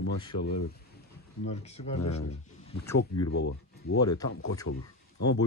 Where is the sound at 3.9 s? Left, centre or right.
Centre.